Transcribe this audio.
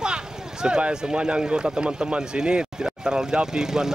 Supaya semuanya anggota teman-teman sini tidak terlalu jauh pi Buang.